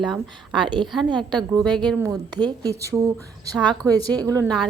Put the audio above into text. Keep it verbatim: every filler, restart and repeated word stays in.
আর এখানে একটা গ্রো ব্যাগের মধ্যে কিছু শাক হয়েছে, এগুলো নার।